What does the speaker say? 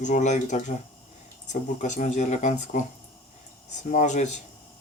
Dużo oleju, także cebulka się będzie elegancko smażyć.